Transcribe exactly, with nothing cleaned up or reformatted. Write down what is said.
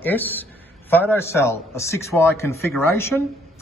S photocell, a six Y configuration.